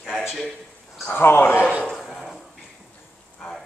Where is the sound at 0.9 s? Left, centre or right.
Centre.